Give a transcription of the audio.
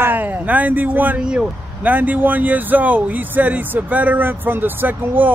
91 years old. He said he's a veteran from the Second War.